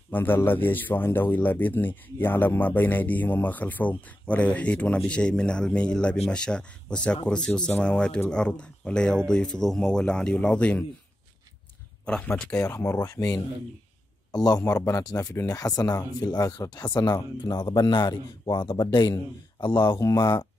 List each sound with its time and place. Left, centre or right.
0.1 s a man's voice: left
12.0 s speech: centre
12.6 s speech: left
14.3 s a man's voice: left
14.8 s speech: left
20.0 s speech: left